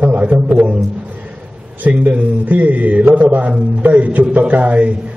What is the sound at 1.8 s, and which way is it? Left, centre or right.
A man's voice, right.